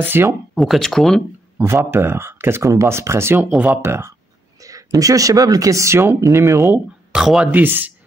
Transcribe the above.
وكتكون vapeur، كتكون basse pression و vapeur. نمشيو الشباب ل question numéro 3 10.